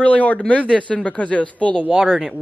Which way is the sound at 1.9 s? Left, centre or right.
Centre.